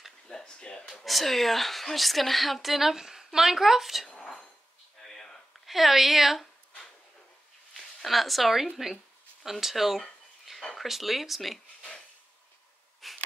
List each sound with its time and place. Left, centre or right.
0.3 s a sound: centre
1.0 s a woman's voice: centre
4.1 s whispering: centre
5.0 s a sound: centre
5.7 s a woman's voice: centre
7.7 s a woman's voice: centre
10.6 s a sound: centre
10.9 s a woman's voice: centre
13.0 s breathing: centre